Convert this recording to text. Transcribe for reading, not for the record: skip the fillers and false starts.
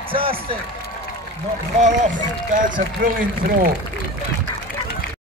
Fantastic. Not far off. That's a brilliant throw.